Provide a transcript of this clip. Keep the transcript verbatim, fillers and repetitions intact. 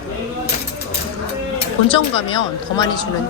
본점 가면 더 많이 주는데.